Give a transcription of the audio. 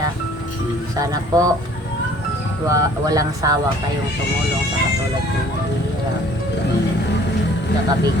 Sana po walang sawa kayong tumulong sa katulad ng naghihirap. Tsaka big.